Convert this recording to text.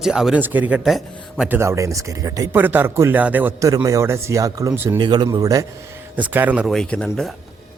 അവർ നിസ്കരിക്കട്ടെ, മറ്റത് അവിടെ നിസ്കരിക്കട്ടെ. ഇപ്പോൾ ഒരു തർക്കമില്ലാതെ ഒത്തൊരുമയോടെ സിയാക്കളും സുന്നികളും ഇവിടെ നിസ്കാരം നിർവഹിക്കുന്നുണ്ട്.